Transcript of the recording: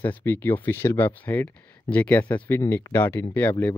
SSB की official website jkssbnic.in पे available.